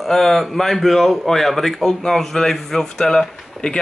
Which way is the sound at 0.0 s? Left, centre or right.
Centre.